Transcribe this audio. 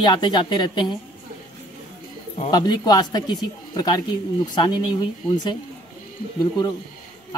आते जाते रहते हैं। पब्लिक को आज तक किसी प्रकार की नुकसानी नहीं हुई उनसे, बिल्कुल।